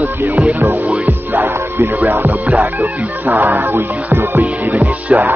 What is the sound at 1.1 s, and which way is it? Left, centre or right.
Music, right.